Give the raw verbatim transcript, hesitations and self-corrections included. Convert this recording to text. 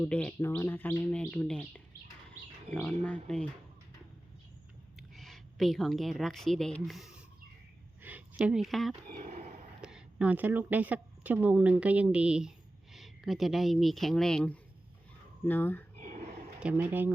แดดเนาะนะคะแม่แม่ๆดูแดด ร้อนมากเลย ปีของยายรักสีแดง ใช่ไหมครับ นอนสักลูกได้สักชั่วโมงหนึ่งก็ยังดี ก็จะได้มีแข็งแรง เนาะ จะไม่ได้